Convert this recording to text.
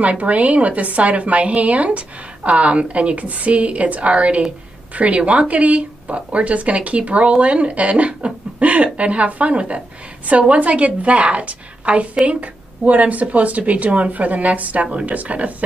My brain with this side of my hand, and you can see it's already pretty wonkety, but we're just gonna keep rolling and and have fun with it. So once I get that, I think what I'm supposed to be doing for the next step, I'm just kind of